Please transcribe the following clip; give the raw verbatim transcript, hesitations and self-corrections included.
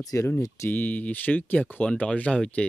Chỉ lúc này chỉ sứ kia khoản rõ rồi chị.